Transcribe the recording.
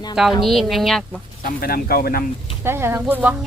เกายีกยักยักบ่ ตำไปนำเกาไปนำ ใช่ใช่ทั้งพูดบ่